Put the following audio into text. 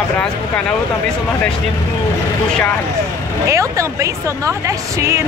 Abraço pro canal, eu também sou nordestino do Charles. Eu também sou nordestino.